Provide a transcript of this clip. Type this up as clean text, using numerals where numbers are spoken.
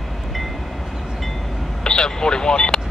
741.